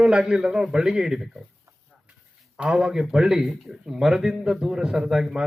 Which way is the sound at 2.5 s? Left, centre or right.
Centre.